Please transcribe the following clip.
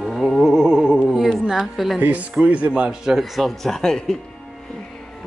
Ooh. He is not feeling He's this. squeezing my shirt so tight.